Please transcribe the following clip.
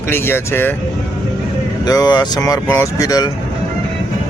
નીકળી ગયા છે. જો આ સમર્પણ હોસ્પિટલ.